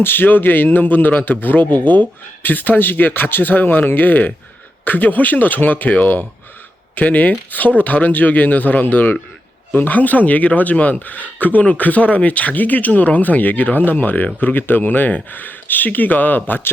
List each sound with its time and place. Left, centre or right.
0.0 s a man's voice: left